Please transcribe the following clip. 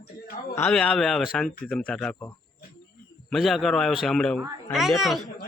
આવે આવે આવે, શાંતિ તમ તાર રાખો, મજા કરો. આવ્યો છે હમણાં, હું અહીં બેઠો છું.